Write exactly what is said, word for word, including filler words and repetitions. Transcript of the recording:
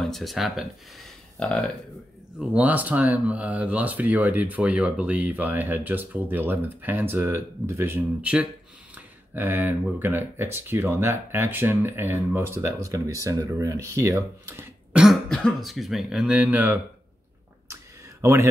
Has happened. Uh, last time, uh, the last video I did for you, I believe I had just pulled the eleventh Panzer Division chit, and we were gonna execute on that action, and most of that was gonna be centered around here. Excuse me. And then uh, I went ahead